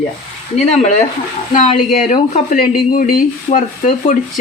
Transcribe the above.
ഇനി നമ്മൾ നാളികേരവും കപ്പലണ്ടിയും കൂടി വറുത്ത് പൊടിച്ച.